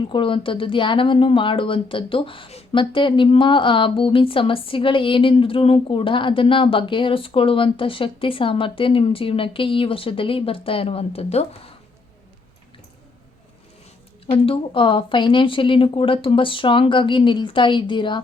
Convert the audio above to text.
ತಿಳ್ಕೊಳ್ಳುವಂಥದ್ದು, ಧ್ಯಾನವನ್ನು ಮಾಡುವಂಥದ್ದು, ಮತ್ತು ನಿಮ್ಮ ಭೂಮಿ ಸಮಸ್ಯೆಗಳು ಏನಿದ್ರೂ ಕೂಡ ಅದನ್ನು ಬಗೆಹರಿಸ್ಕೊಳ್ಳುವಂಥ ಶಕ್ತಿ ಸಾಮರ್ಥ್ಯ ನಿಮ್ಮ ಜೀವನಕ್ಕೆ ಈ ವರ್ಷದಲ್ಲಿ ಬರ್ತಾ ಇರುವಂಥದ್ದು. ಒಂದು ಫೈನಾನ್ಷಿಯಲಿನೂ ಕೂಡ ತುಂಬ ಸ್ಟ್ರಾಂಗ್ ಆಗಿ ನಿಲ್ತಾ ಇದ್ದೀರಾ.